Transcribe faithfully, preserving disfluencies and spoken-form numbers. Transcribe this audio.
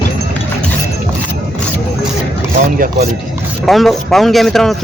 पाहून घ्या क्वालिटी. पाहून पाहून घ्या मित्रांनो.